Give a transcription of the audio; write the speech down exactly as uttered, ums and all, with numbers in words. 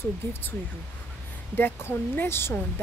To give to you the connection.